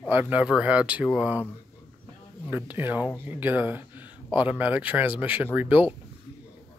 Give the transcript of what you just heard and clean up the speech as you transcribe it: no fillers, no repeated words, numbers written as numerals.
I've never had to, get a automatic transmission rebuilt.